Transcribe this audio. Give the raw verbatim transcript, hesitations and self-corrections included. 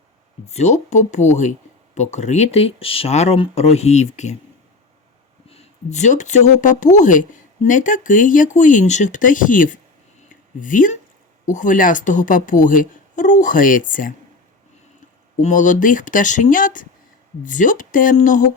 Дзьоб папуги покритий шаром рогівки. Дзьоб цього папуги не такий, як у інших птахів. Він у хвилястого папуги рухається. У молодих пташенят дзьоб темного.